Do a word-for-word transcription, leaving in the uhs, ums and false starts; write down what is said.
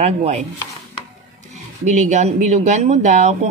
Laragway. Biligan, bilugan mo daw kung